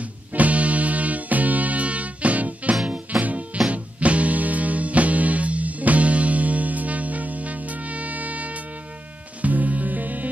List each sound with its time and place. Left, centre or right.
0.0 s music: right